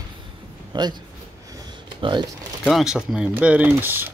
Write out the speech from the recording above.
Right, crankshaft main bearings.